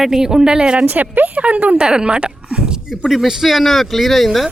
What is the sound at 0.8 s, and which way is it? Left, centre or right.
Speech, right.